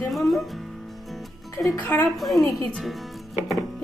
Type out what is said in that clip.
মামা, এখানে খারাপ হয়নি কিছু।